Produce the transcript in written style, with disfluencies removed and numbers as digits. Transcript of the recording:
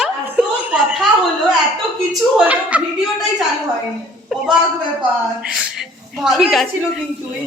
এত কথা হলো, এত কিছু হলো, ভিডিওটাই চালু হয়নি। অবাক ব্যাপার। ভালো ঠিক আছে। ছিল কিন্তু।